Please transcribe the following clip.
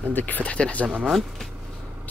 عندك فتحتين حزام أمان.